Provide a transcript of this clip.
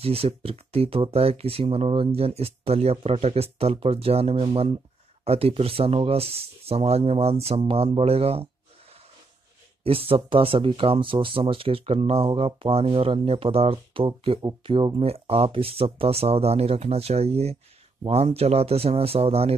से प्रतीत होता है। किसी मनोरंजन स्थल या पर्यटक स्थल पर जाने में मन अति प्रसन्न होगा। समाज में मान सम्मान बढ़ेगा। इस सप्ताह सभी काम सोच समझ के करना होगा। पानी और अन्य पदार्थों के उपयोग में आप इस सप्ताह सावधानी रखना चाहिए। वाहन चलाते समय सावधानी।